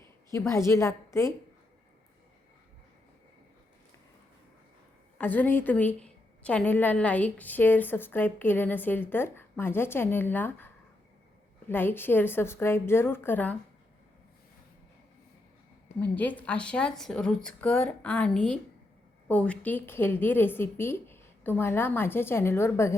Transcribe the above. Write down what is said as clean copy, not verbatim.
ही भाजी लागते. अजूनही तुम्ही चॅनेलला like, share, subscribe केलं नसेल तर माझ्या चॅनेलला like, share, subscribe जरूर करा. म्हणजेच अशाच रुचकर आणि पौष्टिक हेल्दी रेसिपी तुम्हाला माझ्या चॅनेलवर बघायला.